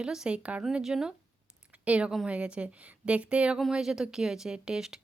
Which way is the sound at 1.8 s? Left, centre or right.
Right.